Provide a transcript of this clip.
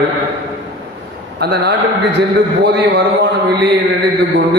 அந்த நாட்டிற்கு சென்று போதிய வருமானம் இல்லையே என்று நினைத்துக் கொண்டு.